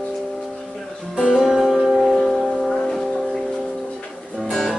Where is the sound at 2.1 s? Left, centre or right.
Centre.